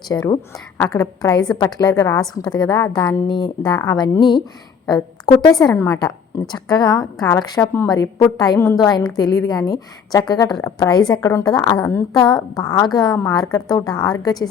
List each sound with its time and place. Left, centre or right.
0.1 s a woman's voice: centre
6.5 s a woman's voice: centre
7.0 s a woman's voice: centre
7.3 s a woman's voice: centre